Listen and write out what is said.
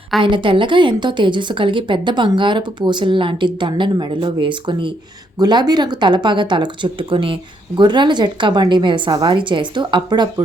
ఆయన తెల్లగా ఎంతో తేజస్సు కలిగి పెద్ద బంగారపు పూసలు లాంటి దండను మెడలో వేసుకుని, గులాబీ రంగు తలపాగా తలకు చుట్టుకుని, గుర్రాల జట్కా బండి మీద సవారీ చేస్తూ అప్పుడప్పుడు.